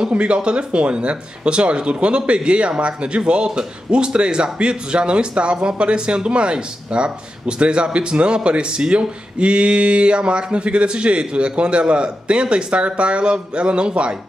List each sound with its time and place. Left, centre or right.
0.0 s speech: right